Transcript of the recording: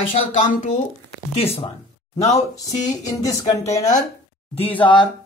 I shall come to this one. Now see, in this container, these are